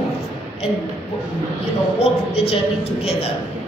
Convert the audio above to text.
And walk the journey together.